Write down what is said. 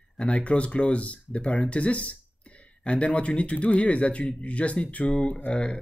And I close the parenthesis. And then what you need to do here is that you just need to